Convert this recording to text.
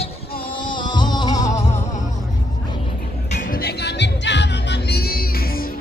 They got me down on my knees.